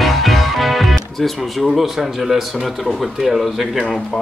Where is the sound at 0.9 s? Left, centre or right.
Centre.